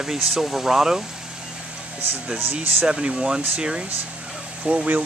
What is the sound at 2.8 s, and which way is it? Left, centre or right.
Speech, centre.